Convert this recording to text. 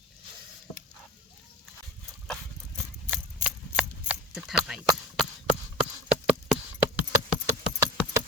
तर थापायचं.